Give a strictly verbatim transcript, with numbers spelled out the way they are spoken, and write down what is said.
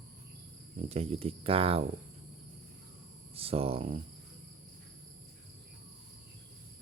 มันจะอยู่ที่เก้า สอง